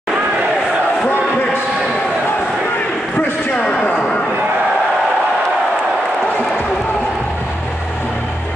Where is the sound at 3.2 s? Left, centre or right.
Left.